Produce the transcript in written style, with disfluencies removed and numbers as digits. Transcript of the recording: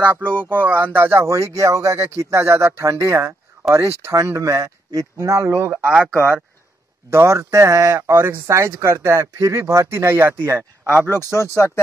आप लोगों को अंदाज़ा हो ही गया होगा कि कितना ज़्यादा ठंडी है और इस ठंड में इतना लोग आकर दौड़ते हैं और एक्सरसाइज करते हैं, फिर भी भर्ती नहीं आती है। आप लोग सोच सकते।